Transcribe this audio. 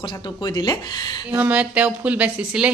কথাটো কৈ দিলে। এই সময়ত তেওঁ ফুল বাচিছিলে।